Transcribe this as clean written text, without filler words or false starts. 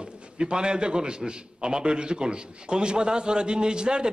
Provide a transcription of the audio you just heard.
Bir panelde konuşmuş ama bölücü konuşmuş. Konuşmadan sonra dinleyiciler de